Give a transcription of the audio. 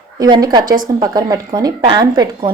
ఇవన్నీ కట్ చేసుకుని పక్కన పెట్టుకొని ప్యాన్ పెట్టుకొని.